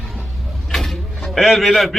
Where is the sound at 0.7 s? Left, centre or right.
Centre.